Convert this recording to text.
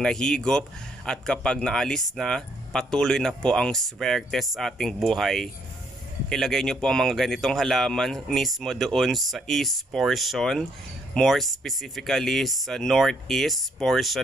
Nahigop at kapag naalis na, patuloy na po ang swerte sa ating buhay. Ilagay niyo po ang mga ganitong halaman mismo doon sa east portion, more specifically sa northeast portion.